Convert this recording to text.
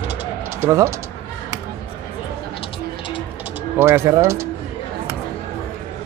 ¿Qué pasó? ¿Oh, ya cerraron?